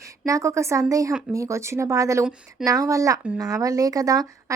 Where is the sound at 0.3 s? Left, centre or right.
Right.